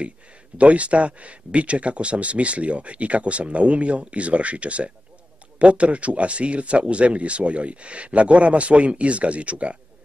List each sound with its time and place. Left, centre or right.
0.6 s speech: right